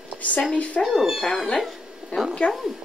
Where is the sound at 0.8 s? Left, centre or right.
Centre.